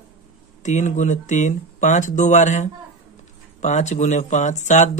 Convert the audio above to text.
3 गुने 3, 5 दो बार है, 5 गुने 5, 7।